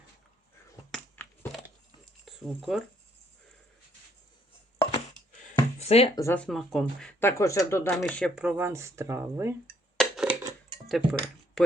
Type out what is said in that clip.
Цукор. Все за смаком. Також я додам ще прованс трави. Тепер.